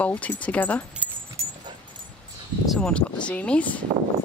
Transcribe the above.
Bolted together. Someone's got the zoomies.